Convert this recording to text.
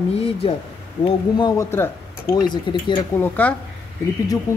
Mídia ou alguma outra coisa que ele queira colocar. Ele pediu com